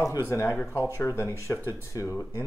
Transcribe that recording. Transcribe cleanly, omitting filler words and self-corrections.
He was in agriculture, then he shifted to